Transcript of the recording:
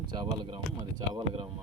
చాబాల గ్రామం, మాది చాబాల గ్రామం.